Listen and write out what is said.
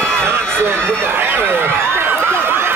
Johnson with the lateral.